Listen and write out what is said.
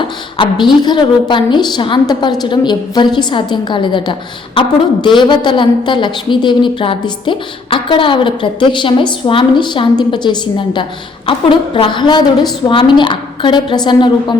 ఆ భీకర రూపాన్ని శాంతపరచడం ఎవ్వరికీ సాధ్యం కాలేదట. అప్పుడు దేవతలంతా లక్ష్మీదేవిని ప్రార్థిస్తే అక్కడ ఆవిడ ప్రత్యక్షమై స్వామిని శాంతింపచేసిందంట. అప్పుడు ప్రహ్లాదుడు స్వామిని అక్కడే ప్రసన్న రూపంలో.